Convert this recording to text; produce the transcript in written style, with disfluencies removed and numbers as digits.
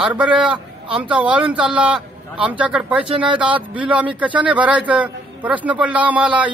हरभरा आमचा वाळून चालला, आमच्याकडे पैसे नाहीत. आज बिल आम्ही कशाने भरायचं प्रश्न पडला आम्हाला.